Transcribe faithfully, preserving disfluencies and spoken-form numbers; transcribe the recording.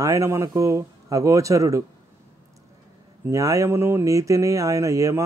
ఆయన మనకు అగోచరుడు. న్యాయమును నీతిని ఆయన ఏమా.